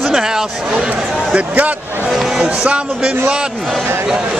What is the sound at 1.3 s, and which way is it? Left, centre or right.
Speech, right.